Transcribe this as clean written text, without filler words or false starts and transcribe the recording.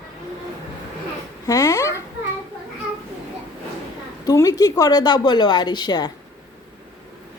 হ্যাঁ, তুমি কি করে দাও বলো আরিশা?